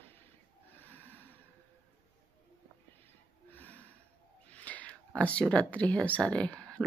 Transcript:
आज शिवरात्रि है, सारे।